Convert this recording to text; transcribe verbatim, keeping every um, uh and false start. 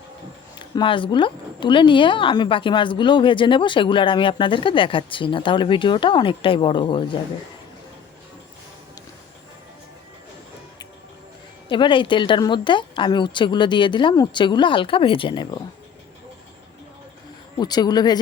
মাছগুলো তুলে নিয়ে আমি বাকি মাছগুলোও ভেজে নেব, সেগুলো আর আমি আপনাদেরকে দেখাচ্ছি না, তাহলে ভিডিওটা অনেকটাই বড় হয়ে যাবে। এবার এই তেলটার মধ্যে আমি উচ্ছেগুলো দিয়ে দিলাম। উচ্ছেগুলো হালকা ভেজে নেব। উচ্ছেগুলো ভেজে।